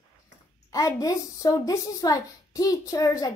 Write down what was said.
And this is why teachers and